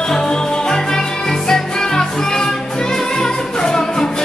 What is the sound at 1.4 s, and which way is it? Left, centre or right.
Music, centre.